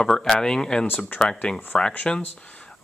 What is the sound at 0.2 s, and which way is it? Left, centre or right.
Speech, centre.